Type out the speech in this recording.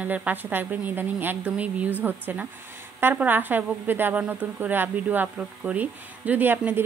পাশে থাকবেন। ইদানিং একদমই ভিউজ হচ্ছে না, তারপর আশায় বুক বেঁধে আবার নতুন করে ভিডিও আপলোড করি। যদি আপনাদের